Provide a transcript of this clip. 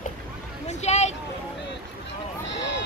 Come on, Jade.